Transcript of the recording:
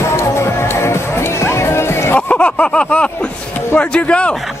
Where'd you go?